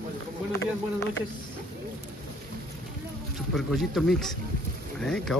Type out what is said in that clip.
Buenos días, buenas noches. Super Goyito Mix.